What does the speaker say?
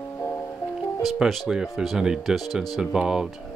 Especially if there's any distance involved.